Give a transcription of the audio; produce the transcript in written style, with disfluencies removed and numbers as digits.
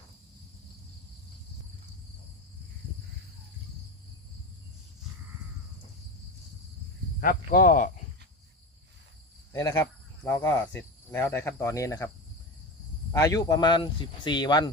ครับก็ นี่นะครับ เราก็เสร็จแล้วในขั้นตอนนี้นะครับ อายุประมาณ 14 วัน